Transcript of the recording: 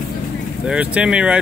There's Timmy right